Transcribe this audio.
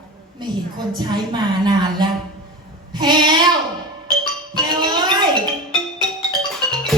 ไม่เห็นคนใช้มานานแล้ว แพลว แพลวเอ้ย